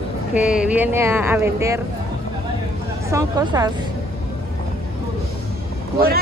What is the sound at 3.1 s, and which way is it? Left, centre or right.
Speech, centre.